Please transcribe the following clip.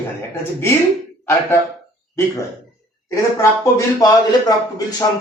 এখানে একটা হচ্ছে বিল আর একটা বিক্রয়। এখানে প্রাপ্য বিল পাওয়া গেলে প্রাপ্য বিল।